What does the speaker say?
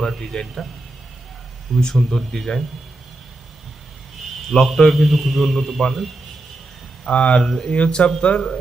ডিজাইনটা খুবই সুন্দর ডিজাইন, লকটাও কিন্তু খুবই উন্নত মানের। আর এই হচ্ছে আপনার।